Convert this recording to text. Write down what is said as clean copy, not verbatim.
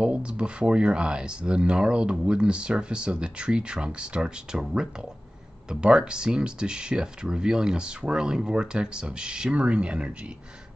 Before your eyes. The gnarled wooden surface of the tree trunk starts to ripple. The bark seems to shift, revealing a swirling vortex of shimmering energy.